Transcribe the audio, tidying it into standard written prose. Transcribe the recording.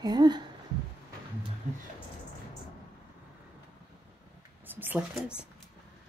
Yeah. Nice. Some slippers.